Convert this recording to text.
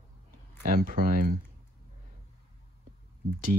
M prime D.